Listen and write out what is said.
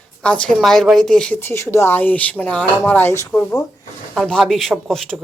আজকে মায়ের বাড়িতে এসেছি, শুধু আয়েশ, মানে আরাম আর আয়েশ করব, আর ভাবি সব কষ্ট।